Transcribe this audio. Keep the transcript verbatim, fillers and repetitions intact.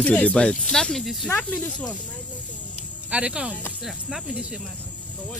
To the bite. Snap me this way. Snap me this one. I dey come. Yeah, snap me this way, man.